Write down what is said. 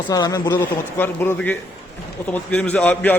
Rağmen burada da otomatik var. Buradaki otomatiklerimizi bir